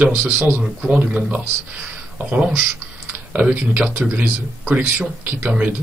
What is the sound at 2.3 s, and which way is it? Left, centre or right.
Speech, right.